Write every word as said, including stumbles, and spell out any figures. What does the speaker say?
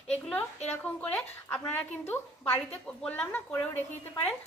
এগুলো এরকম করে আপনারা কিন্তু বাড়িতে বললাম না করেও রেখে দিতে পারেন।